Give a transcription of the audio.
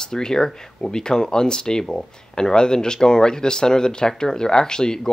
Through here will become unstable, and rather than just going right through the center of the detector, they're actually